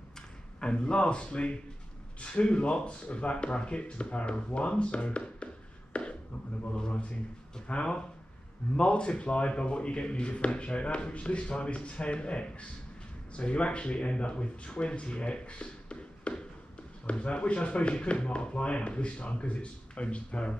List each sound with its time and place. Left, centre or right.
0.6 s speech: left
5.9 s a sound: left
6.9 s a man's voice: left